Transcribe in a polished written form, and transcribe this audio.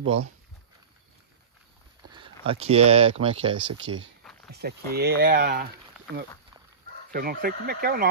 Bom. Aqui é... Como é que é isso aqui? Esse aqui é a... Eu não sei como é que é o nome.